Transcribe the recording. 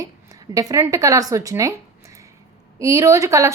Different colours వచ్చినాయి. ఈరోజు.